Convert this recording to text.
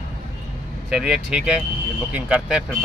चलिए ठीक है, ये बुकिंग करते हैं फिर।